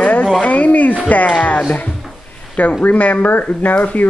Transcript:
Amy's dad. Don't remember, know if you